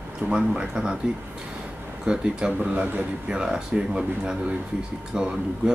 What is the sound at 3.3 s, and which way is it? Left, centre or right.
Speech, centre.